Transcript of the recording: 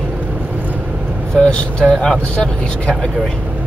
First out of the 70s category.